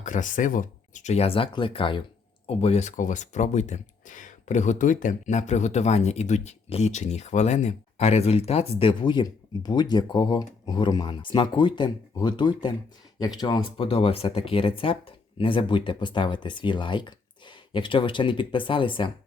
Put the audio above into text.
Красиво, що я закликаю. Обов'язково спробуйте. Приготуйте, на приготування йдуть лічені хвилини, а результат здивує будь-якого гурмана. Смакуйте, готуйте. Якщо вам сподобався такий рецепт, не забудьте поставити свій лайк. Якщо ви ще не підписалися,